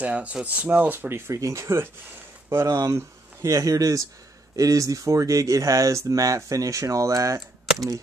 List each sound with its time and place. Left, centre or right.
0.0 s speech: right
1.0 s speech: right
1.3 s speech: right